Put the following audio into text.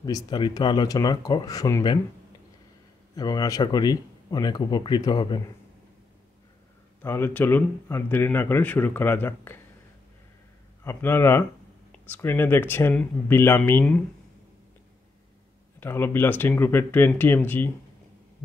বিস্তারিত আলোচনা শুনবেন এবং আশা করি অনেক উপকৃত হবেন। তাহলে চলুন আর দেরি না করে শুরু করা যাক। আপনারা স্ক্রিনে দেখছেন বিলামিন, এটা হলো বিলাস্টিন গ্রুপের 20 mg।